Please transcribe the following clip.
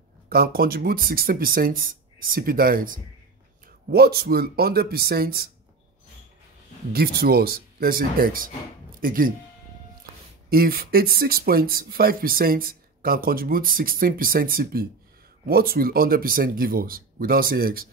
can contribute 16% CP diet, what will 100% give to us? Let's say X. Again, if 86.5% can contribute 16% CP, what will 100% give us? We now say X.